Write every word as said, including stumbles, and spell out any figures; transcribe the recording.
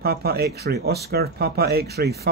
Papa X-ray Oscar, Papa X-ray.